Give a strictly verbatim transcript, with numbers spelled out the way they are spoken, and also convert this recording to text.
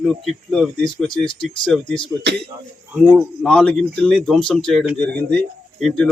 కిట్లు అవి తీసుకొచ్చి, స్టిక్స్ అవి తీసుకొచ్చి మూడు నాలుగింటిని ధ్వంసం చేయడం జరిగింది. ఇంటిలో.